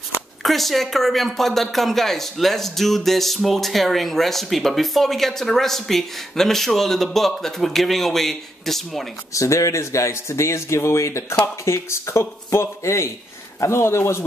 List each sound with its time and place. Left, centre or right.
0.4 s speech: centre
9.3 s speech: left